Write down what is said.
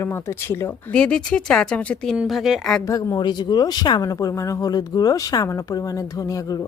মতো ছিল। দিয়ে দিচ্ছি চা চামচের 3 ভাগের 1 ভাগ মরিচ গুঁড়ো, সামান্য পরিমাণে হলুদ গুঁড়ো, সামান্য পরিমাণে ধনিয়া গুঁড়ো।